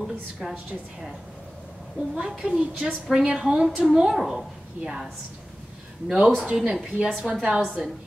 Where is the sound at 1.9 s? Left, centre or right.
Centre.